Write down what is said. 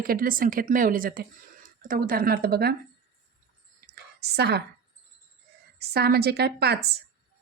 संख्येत मिळवले जाते. आता उदाहरणार्थ बघा, 6. 6 म्हणजे काय? 5.